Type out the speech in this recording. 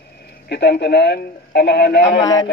Kitang tanan, Amahan namo. Amahan.